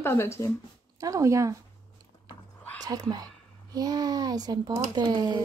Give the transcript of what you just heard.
Bubble Tea. Oh ja. Zeig mal. Ja, ist ein Bubble.